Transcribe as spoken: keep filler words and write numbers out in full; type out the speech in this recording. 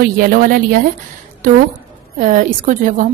Yellow वाला लिया है, तो इसको जो है वो हम।